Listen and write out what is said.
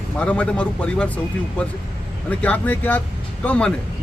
મારા માટે મારું પરિવાર સૌથી ઉપર છે અને ક્યાંક ને ક્યાંક મને.